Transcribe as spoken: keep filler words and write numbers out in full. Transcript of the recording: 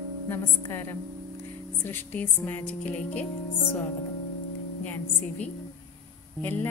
നമസ്കാരം, സൃഷ്ടീസ് മാജിക്കിലേക്ക് സ്വാഗതം. ഞാൻ സിവി. എല്ലാ